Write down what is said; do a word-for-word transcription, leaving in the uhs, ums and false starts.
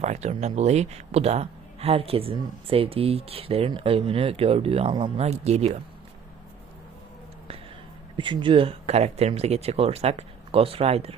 Faktöründen dolayı bu da herkesin sevdiği kişilerin ölümünü gördüğü anlamına geliyor. Üçüncü karakterimize geçecek olursak Ghost Rider.